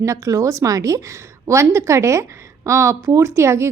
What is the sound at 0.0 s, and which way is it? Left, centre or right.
A woman's voice, right.